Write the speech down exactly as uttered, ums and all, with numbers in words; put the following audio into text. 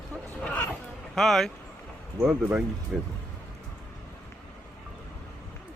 Hi. Var da ben gitmedim.